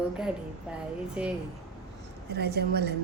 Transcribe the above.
गाडी पाहिजे राजा मला.